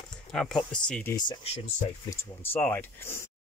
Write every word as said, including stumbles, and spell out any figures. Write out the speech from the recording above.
and pop the C D section safely to one side.